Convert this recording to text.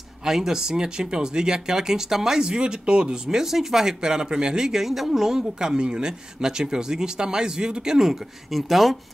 Ainda assim, a Champions League é aquela que a gente está mais viva de todos. Mesmo se a gente vai recuperar na Premier League, ainda é um longo caminho, né? Na Champions League a gente está mais vivo do que nunca. Então,